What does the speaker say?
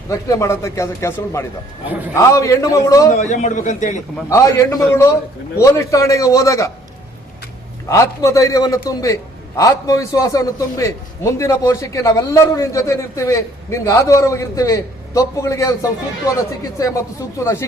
ರಕ್ಷಣೆ ಮಾಡೋಂಥ ಕೆಲಸಗಳು ಮಾಡಿದ. ಆ ಹೆಣ್ಣು ಮಗಳು ವಜಾ ಮಾಡ್ಬೇಕಂತೇಳಿ. ಆ ಹೆಣ್ಣು ಮಗಳು ಪೊಲೀಸ್ ಠಾಣೆಗೆ ಹೋದಾಗ ಆತ್ಮಧೈರ್ಯವನ್ನು ತುಂಬಿ, ಆತ್ಮವಿಶ್ವಾಸವನ್ನು ತುಂಬಿ, ಮುಂದಿನ ಭವಿಷ್ಯಕ್ಕೆ ನಾವೆಲ್ಲರೂ ನಿನ್ನ ಜೊತೆ ಇರ್ತೀವಿ, ನಿಮ್ಗೆ ಆಧಾರವಾಗಿರ್ತೀವಿ, ತಪ್ಪುಗಳಿಗೆ ಸೂಕ್ತವಾದ ಚಿಕಿತ್ಸೆ ಮತ್ತು ಸೂಕ್ತವಾದ.